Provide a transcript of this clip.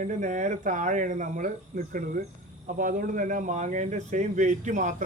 അതിന്റെ നേരെ താഴെയാണ് നമ്മൾ നിൽക്കുന്നത്. അപ്പോൾ അതുകൊണ്ട് തന്നെ മാങ്ങേന്റെ സെയിം വെയിറ്റ് മാത്രം.